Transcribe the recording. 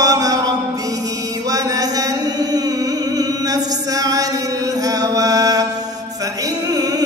ربه ونهى النفس عن الهوى فإن.